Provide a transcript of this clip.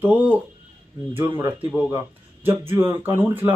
तो जुर्म मुरत्तब होगा। जब कानून खिलाफ।